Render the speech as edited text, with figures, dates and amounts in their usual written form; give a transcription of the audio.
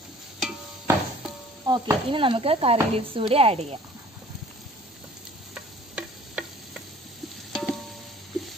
Okay, ഇനി നമുക്ക് കറി leaves കൂടി ആഡ് ചെയ്യാം.